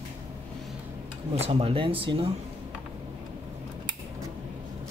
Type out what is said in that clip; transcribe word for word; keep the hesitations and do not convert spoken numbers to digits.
咁啊，插埋 LAN 線啦。